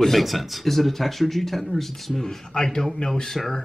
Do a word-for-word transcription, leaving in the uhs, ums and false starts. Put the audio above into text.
Would make sense. Is it a textured G ten or is it smooth? I don't know, sir.